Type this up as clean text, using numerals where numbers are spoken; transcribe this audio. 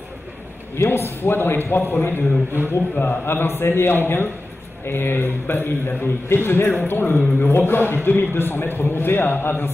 Il est 11 fois dans les trois premiers de groupe à Vincennes et à Enghien. Et il détenait longtemps le record des 2200 mètres montés à Vincennes.